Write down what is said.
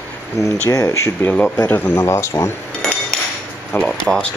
And yeah, it should be a lot better than the last one. A lot faster.